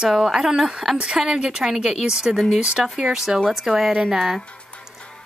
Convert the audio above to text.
So I don't know, I'm kind of trying to get used to the new stuff here, so let's go ahead and